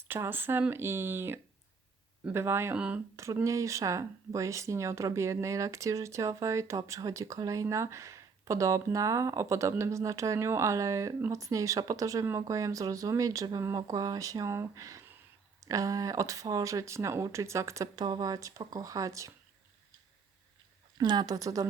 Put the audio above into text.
Z czasem i bywają trudniejsze, bo jeśli nie odrobię jednej lekcji życiowej, to przychodzi kolejna, podobna, o podobnym znaczeniu, ale mocniejsza, po to, żebym mogła ją zrozumieć, żebym mogła się otworzyć, nauczyć, zaakceptować, pokochać na to, co do